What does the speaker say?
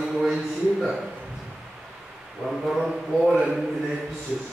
Wehin Suhda, wahnpoaron Pohl e mihmi nan Episos.